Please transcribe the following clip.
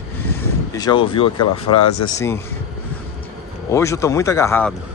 E já ouviu aquela frase assim: hoje eu tô muito agarrado.